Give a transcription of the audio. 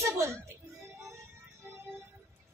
बोलते.